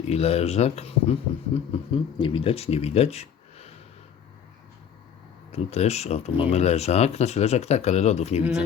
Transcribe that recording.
I leżak. Nie widać, nie widać. Tu też, o, tu mamy leżak. Znaczy leżak tak, ale lodów nie widzę.